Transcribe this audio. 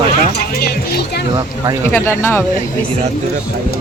এবার ফ্রাই হবে। এখানে রান্না হবে। গুজরাট ধরে ফ্রাই।